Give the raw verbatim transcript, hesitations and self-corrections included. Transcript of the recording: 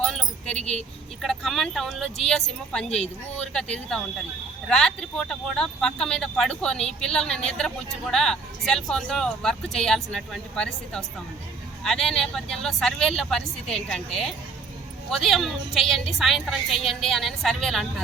ఫోన్లు తిరిగి ఇక్కడ ఖమ్మం టౌన్లో జియో సిమ్ పనిచేయదు, ఊరిగా తిరుగుతూ ఉంటుంది. రాత్రిపూట కూడా పక్క మీద పడుకొని పిల్లల్ని నిద్రపుచ్చి కూడా సెల్ ఫోన్తో వర్క్ చేయాల్సినటువంటి పరిస్థితి వస్తూ ఉంది. అదే నేపథ్యంలో సర్వేల పరిస్థితి ఏంటంటే, ఉదయం చెయ్యండి, సాయంత్రం చెయ్యండి అని సర్వేలు అంటున్నారు.